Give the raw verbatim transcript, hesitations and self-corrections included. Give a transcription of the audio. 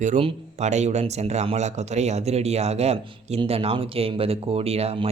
பெரும் படையுடன் சென்ற அமலாக்கத்துறை அதிரடியாக இந்த நானூற்றி ஐம்பது கோடி.